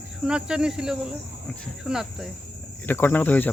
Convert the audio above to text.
সোনার চানি ছিল বলে। আচ্ছা। সোনার তো। এটা কটা নাগাদ হয়েছে?